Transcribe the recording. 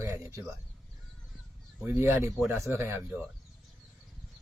ရခြင်းဖြစ်ပါတယ်။ဝေပြေးကနေပေါ်တာဆွဲခံရပြီးတော့။